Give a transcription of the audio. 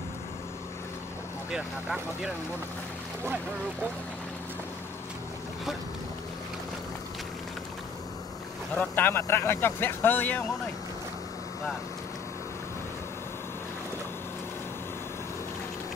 មកទៀតអាត្រាក់មកទៀតបងប្អូនអូយរត់តាមអាត្រាក់ឡើងចង់ធ្លាក់ហើយបងប្អូនអើយបាទ។